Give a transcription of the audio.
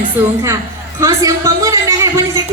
สูงค่ะ ขอเสียงปรบมือดังๆให้เพิ่นอีกสัก